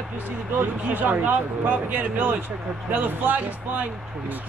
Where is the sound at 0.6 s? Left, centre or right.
Right.